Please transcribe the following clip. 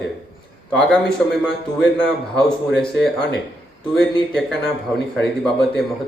તો આગામી સમયમાં તુવેરના ભાવ શું રહેશે અને તુવેરની ટેકાના ભાવની ખરીદી બાબતે મહત્વ.